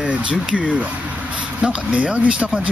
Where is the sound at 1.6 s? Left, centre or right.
Right.